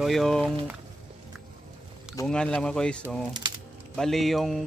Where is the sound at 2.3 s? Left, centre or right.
Centre.